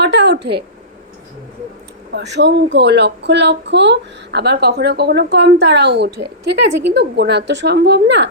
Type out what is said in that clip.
কটা ওঠে? অসংখ্য, লক্ষ লক্ষ, আবার কখনো কখনো কম তারাও ওঠে, ঠিক আছে? কিন্তু গোনা তো সম্ভব না।